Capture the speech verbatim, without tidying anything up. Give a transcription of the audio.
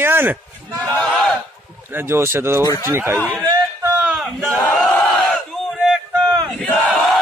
जोश से तो और नहीं खाई।